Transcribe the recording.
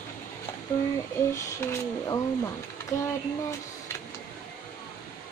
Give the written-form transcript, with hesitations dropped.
Where is she? Oh my goodness.